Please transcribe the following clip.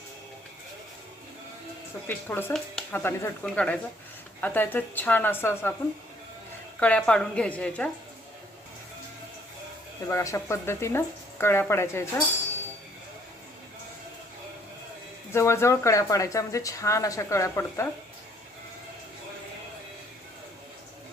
असं पीठ थोडंसं हाताने झटकून काढायचं. आता याचं छान असं असं आपण कळ्या पाडून घ्यायच्या याच्या. हे बघा, अशा पद्धतीनं कळ्या पाडायच्या याच्या, जवळजवळ कळ्या पाडायच्या, म्हणजे छान अशा कळ्या पडतात.